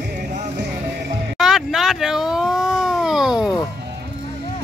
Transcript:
น็อต น็อต โอ้